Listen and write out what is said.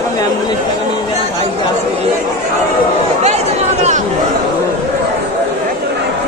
অ্যাম্বুলেন্সটাকে নিয়ে গেলাম বাইকে আসছে।